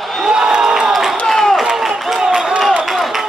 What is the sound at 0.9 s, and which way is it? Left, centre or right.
Crowd, centre.